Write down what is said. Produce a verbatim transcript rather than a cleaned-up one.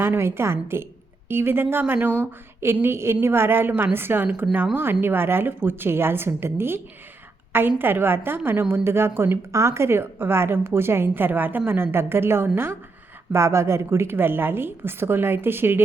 అయితే అంతే. ఈ విధంగా మనం ఎన్ని ఎన్ని వారాలు మనసులో అనుకున్నామో అన్ని వారాలు పూజ చేయాల్సి ఉంటుంది. అయిన తర్వాత మనం ముందుగా కొన్ని ఆఖరి వారం పూజ అయిన తర్వాత మనం దగ్గరలో ఉన్న బాబాగారి గుడికి వెళ్ళాలి. పుస్తకంలో అయితే షిరిడి.